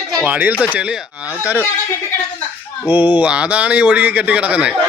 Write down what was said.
അടിയിലത്തെ ചെളിയാ ആൾക്കാർ. ഓ, അതാണ് ഈ ഒഴുകി കെട്ടി കിടക്കുന്നത്.